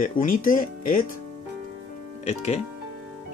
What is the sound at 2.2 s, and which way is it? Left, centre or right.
Speech, left.